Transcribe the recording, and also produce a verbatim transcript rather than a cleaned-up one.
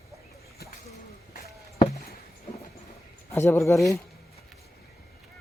अशा प्रकारे.